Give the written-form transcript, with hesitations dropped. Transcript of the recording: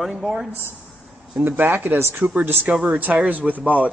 Running boards. In the back it has Cooper Discoverer tires with about